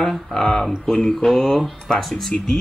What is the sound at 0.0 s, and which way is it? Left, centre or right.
Speech, centre.